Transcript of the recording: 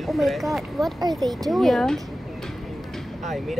Oh my God, what are they doing? Yeah.